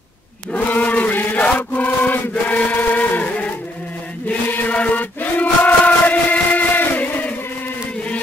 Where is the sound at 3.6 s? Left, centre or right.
Left.